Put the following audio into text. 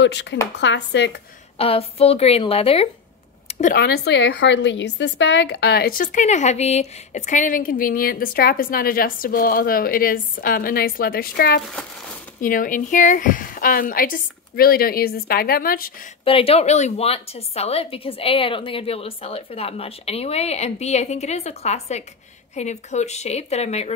Coach kind of classic full grain leather. But honestly, I hardly use this bag. It's just kind of heavy. It's kind of inconvenient. The strap is not adjustable, although it is a nice leather strap, you know, in here. I just really don't use this bag that much, but I don't really want to sell it because A, I don't think I'd be able to sell it for that much anyway, and B, I think it is a classic kind of Coach shape that I might